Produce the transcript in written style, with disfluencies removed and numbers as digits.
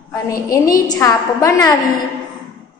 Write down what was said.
અને એની છાપ બનાવી.